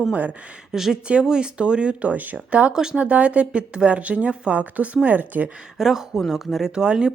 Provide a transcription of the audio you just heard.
Помер, життєву історію тощо. Також надайте підтвердження факту смерті, рахунок на ритуальні.